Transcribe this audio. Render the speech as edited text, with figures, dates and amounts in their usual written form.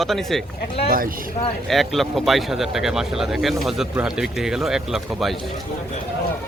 কত নিছে? 22। 1,22,000 টাকায় মাশাআল্লাহ। দেখেন হযরতপুর হাটে বিক্রি হয়ে গেল 1,22,000।